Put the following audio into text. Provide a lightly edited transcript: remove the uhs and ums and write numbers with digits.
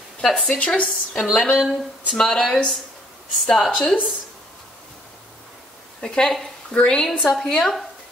That's citrus and lemon, tomatoes, starches. Okay, greens up here.